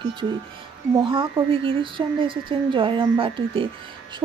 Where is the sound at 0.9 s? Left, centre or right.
Right.